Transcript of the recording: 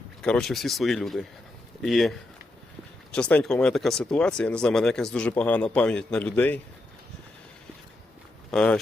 Коротше, всі свої люди. І частенько у мене така ситуація, я не знаю, у мене якась дуже погана пам'ять на людей.